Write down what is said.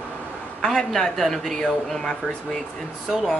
I have not done a video on my first wigs in so long.